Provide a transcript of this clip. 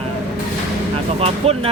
ก็ขอบคุณนะ